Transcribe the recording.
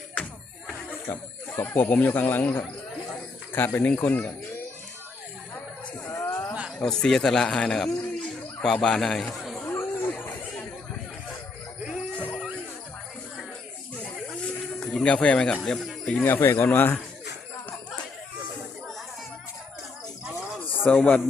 ครับ ครอบครัวผมอยู่ข้างหลังครับ ขาดไปหนึ่งคนครับ เราเสียสละให้นะครับ กว่าบานให้ ไปกินกาแฟไหมครับ เดี๋ยวไปกินกาแฟก่อนวะ สวัส